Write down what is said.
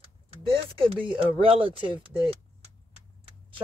This could be a relative that